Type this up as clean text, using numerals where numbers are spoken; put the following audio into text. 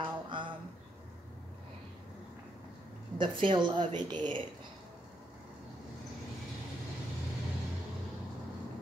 The feel of it did.